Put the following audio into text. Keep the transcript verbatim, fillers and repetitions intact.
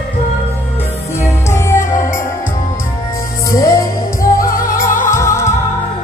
本是飞。成功。